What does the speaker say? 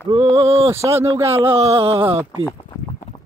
Oh, só no galope.